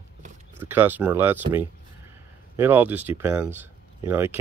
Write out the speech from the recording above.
If the customer lets me. It all just depends. You know, it